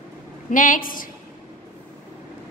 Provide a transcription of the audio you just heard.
Next.